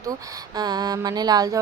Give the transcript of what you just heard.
মানে লাল।